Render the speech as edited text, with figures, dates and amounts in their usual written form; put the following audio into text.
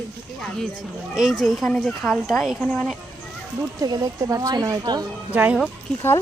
এই যে এইখানে যে খালটা, এখানে মানে দূর থেকে দেখতে পাচ্ছ না হয়তো, যাই হোক কি খাল।